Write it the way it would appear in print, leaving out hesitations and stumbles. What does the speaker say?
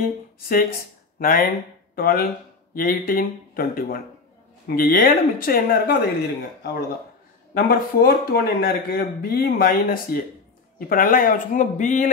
6, 9, 12, 18, 21. இங்கே 7 மிச்சம் என்ன இருக்கோ அதை எழுதிருங்க, அவ்வளோதான். Number fourth one என்ன இருக்குது? B minus ஏ. இப்போ நல்லா ஞாபகம் வச்சுக்கோங்க, பியில்.